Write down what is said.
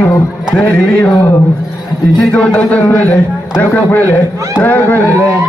Deliliyo. Ikido dökpele, dökpele, dökpele.